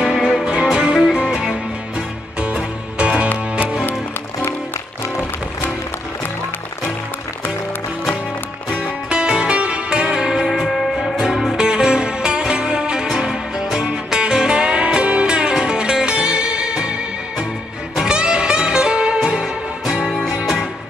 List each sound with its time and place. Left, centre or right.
0.0 s music: centre
9.1 s music: centre
11.5 s music: centre